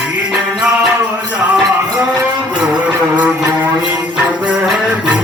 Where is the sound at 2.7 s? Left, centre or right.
Centre.